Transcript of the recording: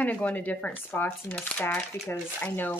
Kind of going to different spots in the stack because I know